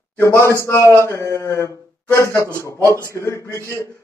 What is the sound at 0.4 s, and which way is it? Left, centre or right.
A man's voice, left.